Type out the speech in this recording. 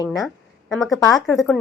நமக்கு பார்க்குறதுக்கும்.